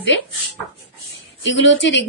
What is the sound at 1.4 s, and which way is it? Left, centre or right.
Speech, left.